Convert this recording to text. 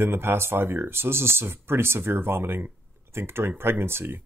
In the past 5 years. So this is pretty severe vomiting, I think, during pregnancy.